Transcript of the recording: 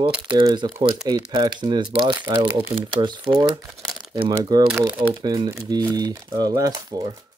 There is, of course, 8 packs in this box. I will open the first 4, and my girl will open the last 4.